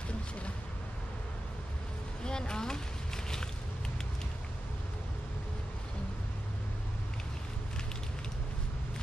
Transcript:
Ito sila. Ayan, oh. Ayan.